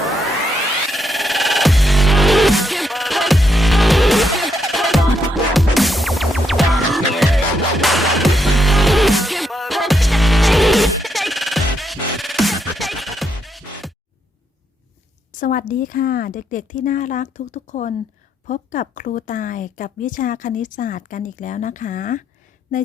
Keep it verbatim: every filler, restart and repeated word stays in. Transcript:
สวัสดีค่ะ เด็กๆที่น่ารักทุกๆคน พบกับครูตายกับวิชาคณิตศาสตร์กันอีกแล้วนะคะ ใน